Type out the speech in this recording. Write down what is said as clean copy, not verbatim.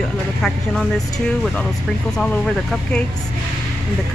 I love the packaging on this too, with all those sprinkles all over the cupcakes and the